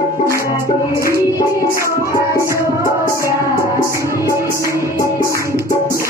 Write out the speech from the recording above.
नगरी।